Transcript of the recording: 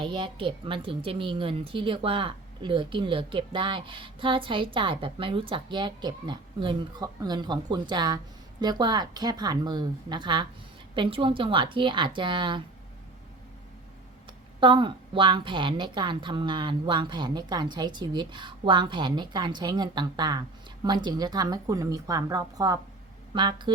แยกเก็บมันถึงจะมีเงินที่เรียกว่าเหลือกินเหลือเก็บได้ ถ้าใช้จ่ายแบบไม่รู้จักแยกเก็บเนี่ยเงินของคุณจะเรียกว่าแค่ผ่านมือนะคะ เป็นช่วงจังหวะที่อาจจะ ต้องวางแผนในการทำงาน วางแผนในการใช้ชีวิต วางแผนในการใช้เงินต่างๆ มันจึงจะทำให้คุณมีความรอบคอบ มากขึ้น